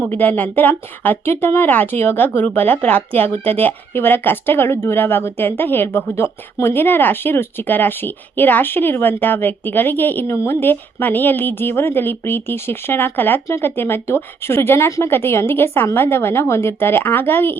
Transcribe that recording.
ಮುಗಿದ ನಂತರ ಅತ್ಯುತ್ತಮ ರಾಜಯೋಗ ಗುರುಬಲ ಪ್ರಾಪ್ತಿಯಾಗುತ್ತದೆ. ಇವರ ಕಷ್ಟಗಳು ದೂರವಾಗುತ್ತೆ ಅಂತ ಹೇಳಬಹುದು. ಮುಂದಿನ ರಾಶಿ ವೃಶ್ಚಿಕ ರಾಶಿ. ಈ ರಾಶಿಯಲ್ಲಿರುವಂತಹ ವ್ಯಕ್ತಿಗಳಿಗೆ ಇನ್ನು ಮುಂದೆ ಮನೆಯಲ್ಲಿ, ಜೀವನದಲ್ಲಿ ಪ್ರೀತಿ, ಶಿಕ್ಷಣ, ಕಲಾತ್ಮಕತೆ ಮತ್ತು ಸೃಜನಾತ್ಮಕತೆಯೊಂದಿಗೆ ಸಂಬಂಧವನ್ನು ಹೊಂದಿರ್ತಾರೆ. ಹಾಗಾಗಿ.